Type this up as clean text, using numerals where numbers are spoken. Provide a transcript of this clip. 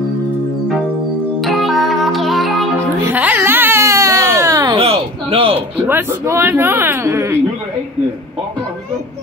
Hello! No, no, no. What's going on? You go to 8? Yeah. R1, let's go.